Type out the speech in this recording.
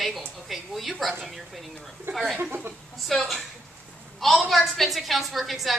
Bagel. Okay, well, you brought them. You're cleaning the room. All right. So all of our expense accounts work exactly.